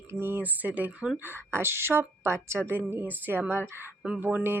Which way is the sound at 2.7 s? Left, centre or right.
Right.